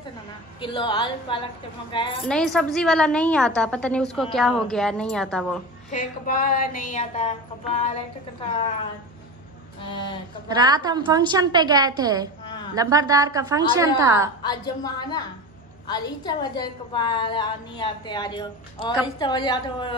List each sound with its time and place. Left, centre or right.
0.6 s a woman's voice: centre
2.2 s a woman's voice: centre
5.9 s a sound: left
10.5 s a woman's voice: centre
14.4 s a woman's voice: centre